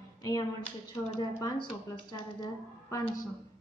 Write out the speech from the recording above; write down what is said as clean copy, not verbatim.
અહીંયા મળશે 6500 પ્લસ 4500.